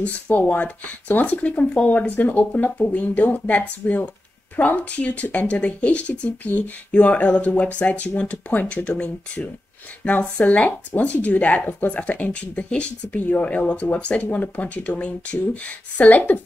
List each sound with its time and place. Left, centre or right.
0.0 s speech: centre